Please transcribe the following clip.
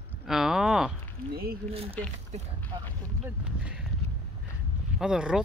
Oh. 39, 28. Wat een rot.